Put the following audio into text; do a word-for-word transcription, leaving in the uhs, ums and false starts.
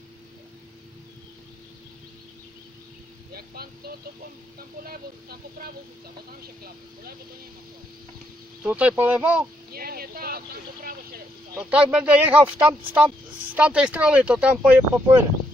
Jak pan to, to po, tam po lewo, tam po prawo rzuca, bo tam się klapy. Po lewo to nie ma co. Tutaj po lewo? Nie, nie, tam, tam po prawo się rzucają. To tak będę jechał w tam, z, tam, z tamtej strony, to tam poje, popłynę.